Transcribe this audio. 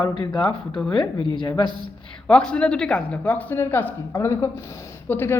পাউরুটির গা ফুটো হয়ে বেরিয়ে যায়। ব্যাস। অক্সিজেনের দুটি কাজ দেখো। অক্সিজেনের কাজ কি? আমরা দেখো প্রত্যেকটা।